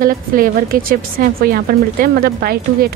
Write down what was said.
अलग फ्लेवर के चिप्स हैं वो यहाँ पर मिलते हैं, मतलब by to get.